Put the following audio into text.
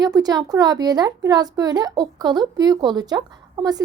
Yapacağım kurabiyeler biraz böyle okkalı büyük olacak. Ama siz